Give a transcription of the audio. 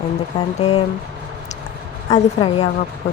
ఎందుకంటే అది ఫ్రై అవ్వకపోతే.